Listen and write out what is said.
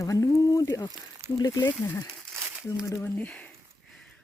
วันนู้นที่ออกลูกเล็กๆนะคะ ดูมาดูวันนี้